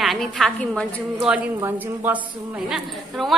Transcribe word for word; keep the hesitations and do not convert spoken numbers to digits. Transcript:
हामी थाक्यौँ भन्छौँ, गल्यौँ भन्छौँ, बस्छौँ होइन, तर।